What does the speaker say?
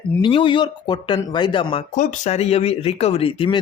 New York cotton વાયદામાં ખૂબ સારી એવી રિકવરી ધીમે.